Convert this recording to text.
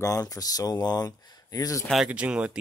Gone for so long. Here's his packaging with the